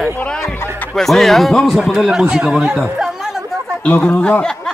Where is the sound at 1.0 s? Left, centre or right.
Centre.